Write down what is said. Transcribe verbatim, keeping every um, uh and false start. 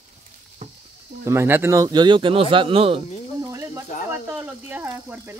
Imagínate, no, yo digo que no, no. No, el Eduardo se va todos los días a jugar pelota.